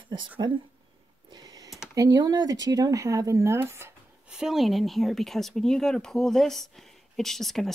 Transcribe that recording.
This one. And you'll know that you don't have enough filling in here because when you go to pull this, it's just going to